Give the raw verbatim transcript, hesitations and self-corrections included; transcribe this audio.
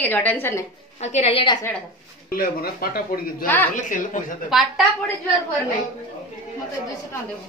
Tension ନାଇଁ। ଆଉ କିଏ ଇଆଡ଼େ ଆସ, ଇଆଡ଼େ ଆସ। ପାଟା ପଡ଼ିକି। ପାଟା ପଡ଼ି ଯିବାର ପରେ ନାଇଁ, ମତେ ଦୁଇଶହ ଟଙ୍କା ଦେବୁ।